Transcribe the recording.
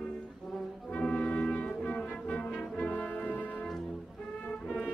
(no speech)